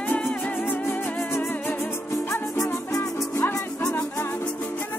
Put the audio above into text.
A desalambrar, a desalambrar.